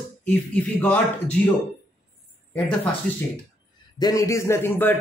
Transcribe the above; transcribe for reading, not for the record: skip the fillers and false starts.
If you got 0 at the first state, then it is nothing but